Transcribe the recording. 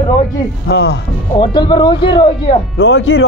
रोकी। हाँ। होटल पर रोकी, रोकी। रोकी।